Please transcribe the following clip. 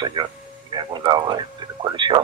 Yo en algún lado de la coalición.